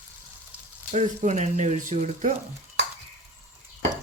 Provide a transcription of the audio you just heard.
ഒരു സ്പൂൺ എണ്ണ ഒഴിച്ചു കൊടുത്തു.